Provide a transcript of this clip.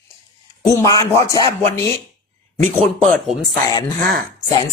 กุมารพ่อแช่มวันนี้ มีคนเปิดผม150,000